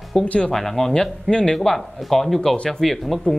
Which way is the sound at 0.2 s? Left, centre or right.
Left.